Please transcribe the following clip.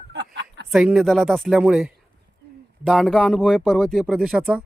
सैन्य दलात असल्यामुळे दांडगा अनुभव आहे पर्वतीय प्रदेशाचा.